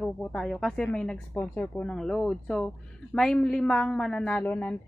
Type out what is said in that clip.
Po tayo kasi may nag-sponsor po ng load. So, may limang mananalo ng